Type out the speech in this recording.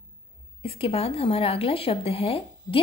इसके बाद हमारा अगला शब्द है।